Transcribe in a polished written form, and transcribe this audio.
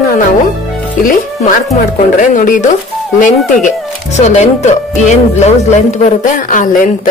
ನಾವು ಇಲ್ಲಿ ಮಾರ್ಕ್ ಮಾಡ್ಕೊಂಡ್ರೆ ನೋಡಿ, ಇದು ಲೆಂತಿಗೆ. ಸೊ ಲೆಂತ್ ಏನ್ ಬ್ಲೌಸ್ ಲೆಂತ್ ಬರುತ್ತೆ ಆ ಲೆಂತ್.